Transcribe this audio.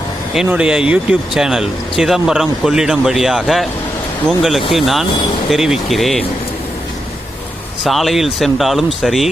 என்னுடைய YouTube channel Chidambaram Kollidam வழியாக உங்களுக்கு நான் தெரிவிக்கிறேன். சாலையில் சென்றாலும் சரி,